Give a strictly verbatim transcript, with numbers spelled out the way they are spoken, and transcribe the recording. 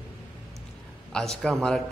आज का हमारा।